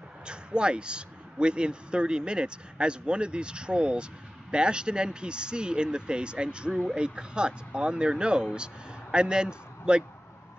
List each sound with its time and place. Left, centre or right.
0.2 s speech: centre